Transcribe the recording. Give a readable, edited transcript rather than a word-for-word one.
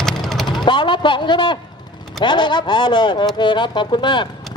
ฟาวล์รอบสองใช่ไหมแพ้เลยครับ แพ้เลย โอเคครับ ขอบคุณมาก